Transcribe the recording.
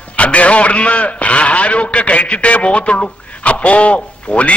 അദ്ദേഹം അവിടുന്ന് ആഹാരമൊക്കെ കഴിച്ചിട്ടേ പോകത്തുള്ളൂ. അപ്പോ പോലീസ്.